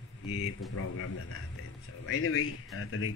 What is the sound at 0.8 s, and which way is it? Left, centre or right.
A man's voice, left.